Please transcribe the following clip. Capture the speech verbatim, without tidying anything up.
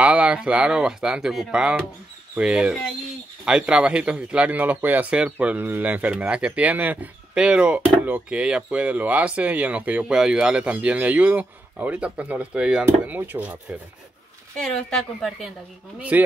Claro, bastante ocupada. Pues hay trabajitos que Clary no los puede hacer por la enfermedad que tiene, pero lo que ella puede lo hace, y en lo que yo pueda ayudarle también le ayudo. Ahorita pues no le estoy ayudando de mucho, pero... Pero está compartiendo aquí conmigo. Sí.